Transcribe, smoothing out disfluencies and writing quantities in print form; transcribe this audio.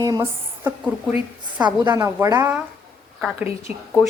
मस्त कुरकुरीत साबुदाणा वडा, काकडीची.